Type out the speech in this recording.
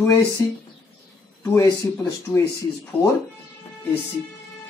2ac, 2ac plus 2ac is 4ac.